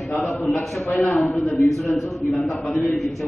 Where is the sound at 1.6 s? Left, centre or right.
Centre.